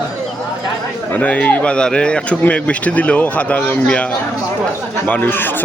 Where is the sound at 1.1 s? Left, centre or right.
Centre.